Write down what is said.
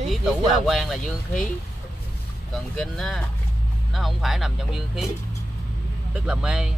Khí tủ hào quang là dương khí, còn kinh á nó không phải nằm trong dương khí, tức là mê.